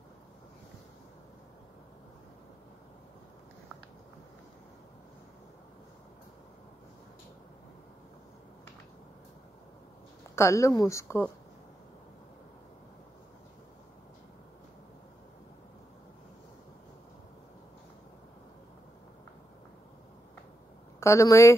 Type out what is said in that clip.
కళ్ళు మూసుకో. కళ్ళు మూయి.